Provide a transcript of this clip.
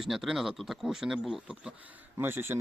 Тижня три назад, то такого ще не було. Тобто ми ще не